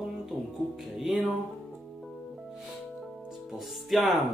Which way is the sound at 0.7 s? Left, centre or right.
Centre.